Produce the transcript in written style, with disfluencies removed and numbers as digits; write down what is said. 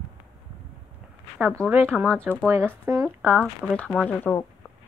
자, 물을 담아주고, 이거 쓰니까 물을 담아주도록.